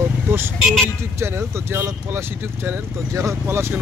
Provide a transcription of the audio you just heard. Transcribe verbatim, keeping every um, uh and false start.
তো তোর YouTube channel, তো জিয়াউল হক পলাশ ইউটিউব চ্যানেল, তো জিয়াউল হক পলাশকে।